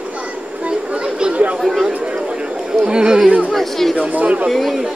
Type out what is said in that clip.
See the monkey?